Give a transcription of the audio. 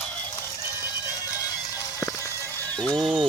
โอ้